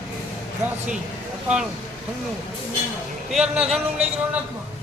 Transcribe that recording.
82, 91, 96, 13 ના 96 લઈ ગયો.